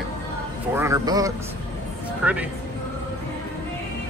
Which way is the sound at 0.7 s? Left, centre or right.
Centre.